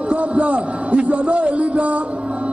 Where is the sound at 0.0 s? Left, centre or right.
Right.